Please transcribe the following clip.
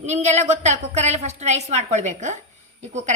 ನಿಮಗೆಲ್ಲ ಗೊತ್ತಲ್ಲ, ಕುಕ್ಕರಲ್ಲಿ ಫಸ್ಟ್ ರೈಸ್ ಮಾಡ್ಕೊಳ್ಬೇಕು. ಈ ಕುಕ್ಕರ್.